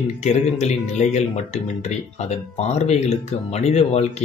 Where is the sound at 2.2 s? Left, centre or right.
Left.